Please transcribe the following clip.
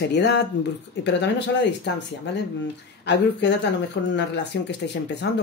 Seriedad, pero también nos habla de distancia, ¿vale? Hay brusquedad a lo mejor en una relación que estáis empezando.